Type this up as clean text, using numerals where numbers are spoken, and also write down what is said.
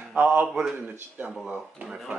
I'll put it in the down below when I find.